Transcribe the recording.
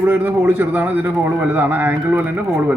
ഇവിടെ വരുന്ന ഹോൾ ചെറുതാണ്, ഇതിന്റെ ഹോൾ വലുതാണ്. Angle വലുതിന്റെ whole.